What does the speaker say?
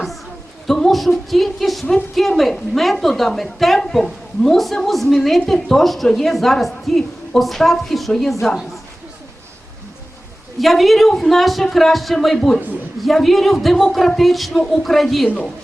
Тому що тільки швидкими методами, темпом мусимо змінити то, що є зараз, ті остатки, що є зараз. Я вірю в наше краще майбутнє. Я вірю в демократичну Україну.